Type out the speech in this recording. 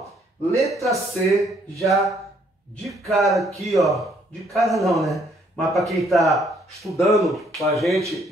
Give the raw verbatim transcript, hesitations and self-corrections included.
Letra C, já de cara aqui, ó. De cara não, né? Mas para quem tá estudando com a gente,